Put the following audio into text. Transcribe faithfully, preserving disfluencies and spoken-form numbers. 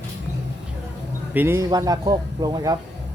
ปีนี้วัดนาโคกลงไหมครับ